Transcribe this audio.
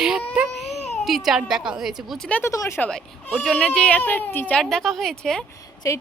একটা টিচার দেখা হয়েছে, বুঝলে তো তোমরা সবাই? ওর জন্য যে একটা টিচার দেখা হয়েছে, সেই।